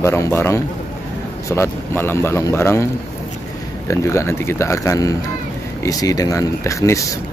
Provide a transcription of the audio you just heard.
Bareng-bareng, sholat malam bareng-bareng, dan juga nanti kita akan isi dengan teknis.